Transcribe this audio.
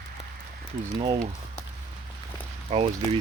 Тут знову. А ось дивіться.